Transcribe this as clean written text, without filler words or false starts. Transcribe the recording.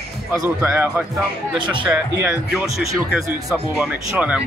Azóta elhagytam, de sose ilyen gyors és jókezű szabóval még soha nem.